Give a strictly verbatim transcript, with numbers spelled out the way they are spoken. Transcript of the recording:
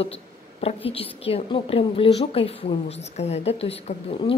Вот практически, ну, прям лежу, кайфую, можно сказать, да, то есть как бы не